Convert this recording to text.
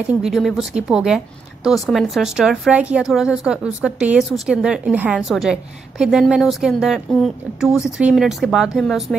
Think video में वो skip हो गया, तो उसको मैंने थोड़ा स्टर फ्राई किया, थोड़ा सा उसका टेस्ट उसके अंदर इन्हेंस हो जाए। फिर then मैंने उसके अंदर 2 से 3 मिनट्स के बाद फिर मैं उसमें।